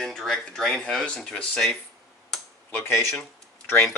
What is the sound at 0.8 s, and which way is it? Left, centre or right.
Speech, centre.